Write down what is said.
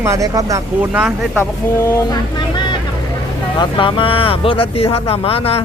มาเนี่ยครับนาคูนนะได้ตับกฮง มาม่ากับ ผัดมาม่าเบิร์ดลันตีผัดมาม่านะ